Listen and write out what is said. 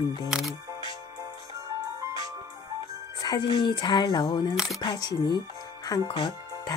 사진이 잘 나오는 스팟이니 한컷.